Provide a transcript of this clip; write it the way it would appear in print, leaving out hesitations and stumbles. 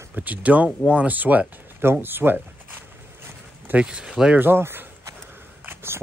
But you don't want to sweat. Don't sweat. Take layers off.